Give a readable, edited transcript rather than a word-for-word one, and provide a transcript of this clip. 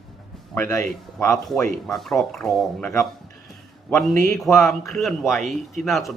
ไม่ได้คว้าถ้วยมาครอบครองนะครับ วันนี้ความเคลื่อนไหวที่น่าสน